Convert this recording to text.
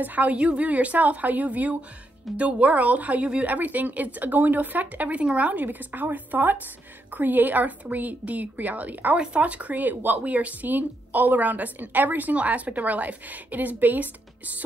How you view yourself, how you view the world, how you view everything, it's going to affect everything around you, because our thoughts create our 3D reality. Our thoughts create what we are seeing all around us in every single aspect of our life. It is based